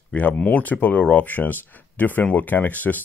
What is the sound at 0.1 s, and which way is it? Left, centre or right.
Speech, left.